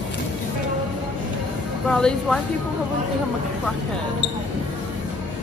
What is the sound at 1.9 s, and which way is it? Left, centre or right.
Speech, centre.